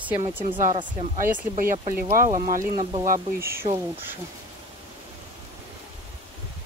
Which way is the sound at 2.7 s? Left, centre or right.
Centre.